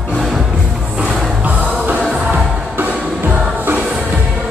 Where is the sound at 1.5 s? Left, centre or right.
Right.